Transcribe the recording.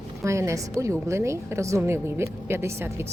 Майонез улюблений, розумний вибір, 50%.